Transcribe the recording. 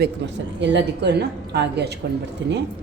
ಬೇಕು ಮಸಾಲೆ ಎಲ್ಲದಕ್ಕೂ ನಾನು ಹಾಗೆ ಹಚ್ಕೊಂಡು ಬರ್ತೀನಿ.